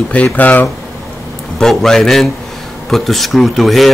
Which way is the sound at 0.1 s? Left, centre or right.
Left.